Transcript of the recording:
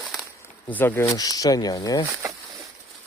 zagęszczenia, nie?